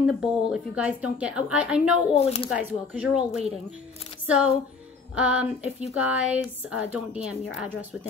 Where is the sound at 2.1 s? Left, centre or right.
Left.